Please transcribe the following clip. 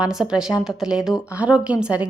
మనసు ప్రశాంతత లేదు, ఆరోగ్యం సరిగ్గా.